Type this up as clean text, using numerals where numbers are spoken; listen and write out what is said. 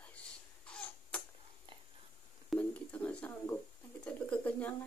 Guys, enak. Cuman kita nggak sanggup, kita udah kekenyangan.